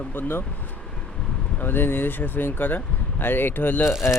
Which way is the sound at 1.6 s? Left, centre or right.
Left.